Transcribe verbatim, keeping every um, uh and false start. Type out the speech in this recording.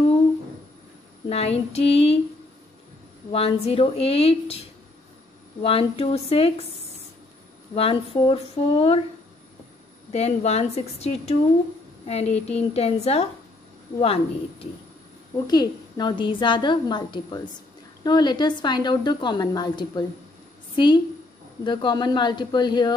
ninety, one zero eight, one two six, one four four, then one sixty-two and eighteen tens are one eighty. Okay, now these are the multiples. Now let us find out the common multiple. See the common multiple here.